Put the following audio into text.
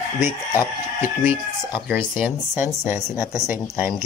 It wakes up your senses and at the same time.